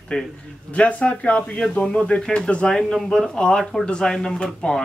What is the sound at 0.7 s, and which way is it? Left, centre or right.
Speech, left.